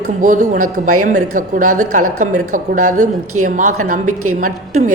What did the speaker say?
இருக்கும்போது உனக்கு பயம் இருக்கக்கூடாது, கலக்கம் இருக்கக்கூடாது. முக்கியமாக நம்பிக்கை மட்டும்.